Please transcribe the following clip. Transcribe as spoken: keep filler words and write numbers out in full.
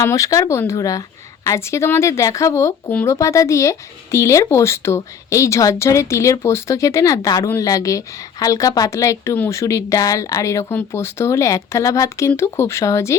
নমস্কার বন্ধুরা, আজকে তোমাদের দেখাবো কুমড়ো পাতা দিয়ে তিলের পোস্ত। এই ঝরঝরে তিলের পোস্ত খেতে না দারুণ লাগে। হালকা পাতলা একটু মুসুরির ডাল আর এরকম পোস্ত হলে এক থালা ভাত কিন্তু খুব সহজেই।